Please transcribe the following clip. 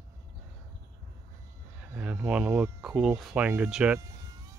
And want to look cool flying a jet.